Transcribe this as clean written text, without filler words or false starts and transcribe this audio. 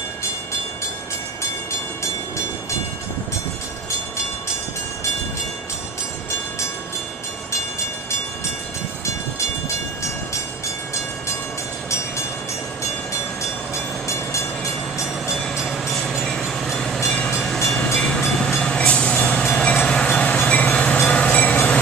(no speech)